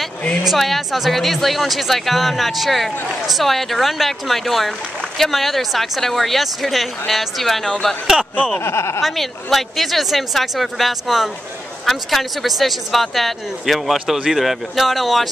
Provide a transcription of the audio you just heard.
So I asked, I was like, are these legal? And she's like, oh, I'm not sure. So I had to run back to my dorm, get my other socks that I wore yesterday. Nasty, I know, but I mean, like, these are the same socks I wear for basketball. And I'm kind of superstitious about that. And you haven't washed those either, have you? No, I don't wash.